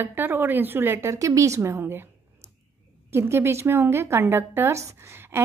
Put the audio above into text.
Conductor और insulator के बीच में होंगे। किनके बीच में होंगे? कंडक्टर्स।